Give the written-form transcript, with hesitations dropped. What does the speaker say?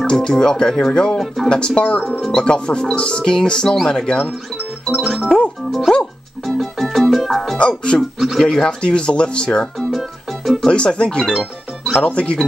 Okay, here we go. Next part. Look out for skiing snowmen again. Woo! Woo! Oh, shoot. Yeah, you have to use the lifts here. At least I think you do. I don't think you can